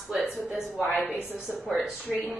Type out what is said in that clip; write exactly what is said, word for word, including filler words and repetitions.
Splits with this wide base of support. Straighten.